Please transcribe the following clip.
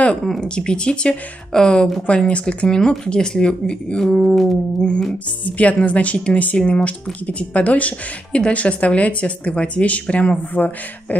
Кипятите буквально несколько минут, если пятна значительно сильные, можете покипятить подольше, и дальше оставляете остывать вещи прямо в